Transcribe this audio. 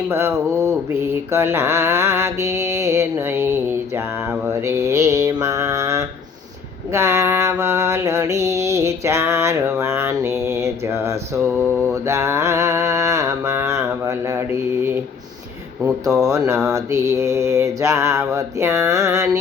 બહુ બીક લાગે, નહીં જાવ રે માં. ગાવલડી ચારવાને જશોદા માવલડી. હું તો નદીએ જાવ ત્યાં.